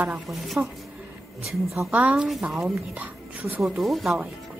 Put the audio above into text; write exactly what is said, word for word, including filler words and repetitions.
라고 해서 증서가 나옵니다. 주소도 나와 있고요.